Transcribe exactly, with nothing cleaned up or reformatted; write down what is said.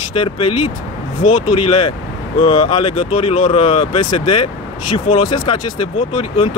Șterpelit voturile uh, alegătorilor uh, P S D și folosesc aceste voturi într-o